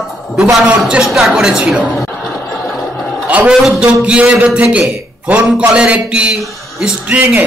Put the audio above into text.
ডুবানোর চেষ্টা করেছিল। অবরুদ্ধ কিয়েভ থেকে ফোন কলের একটি স্ট্রিংয়ে।